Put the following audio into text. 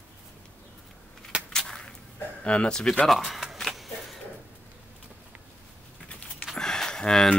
And that's a bit better. And